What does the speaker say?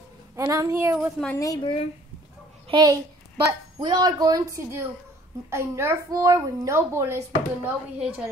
And I'm here with my neighbor. Hey, but we are going to do a Nerf war with no bullets because no we hit each other.